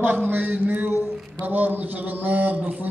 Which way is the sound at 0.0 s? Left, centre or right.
Right.